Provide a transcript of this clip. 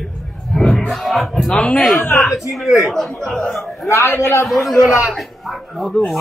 নাম নেই। লাল ভোলা, মধু ভোলা। মধু।